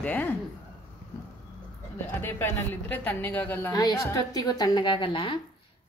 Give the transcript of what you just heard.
ಅದೇ ಪ್ಯಾನಲ್ಲಿದ್ದರೆ ತಣ್ಣಗಾಗಲ್ಲ. ಎಷ್ಟೊತ್ತಿಗೂ ತಣ್ಣಗಾಗಲ್ಲ.